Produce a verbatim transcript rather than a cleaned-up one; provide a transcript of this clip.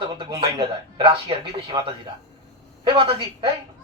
করতে ঘুম ভেঙে যায়। রাশিয়ার বিদেশি মাতাজিরা, হে মাতাজি, এই।